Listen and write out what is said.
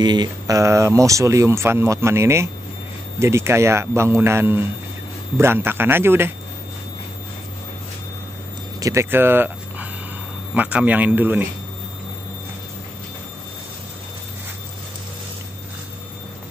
Mausoleum Van Motman ini jadi kayak bangunan berantakan aja udah. Kita ke makam yang ini dulu nih.